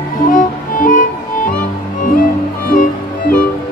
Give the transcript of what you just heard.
(no speech)